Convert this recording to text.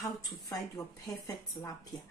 How to fry your perfect tilapia.